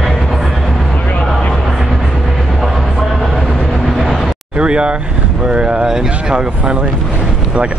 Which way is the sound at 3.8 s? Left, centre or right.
Centre.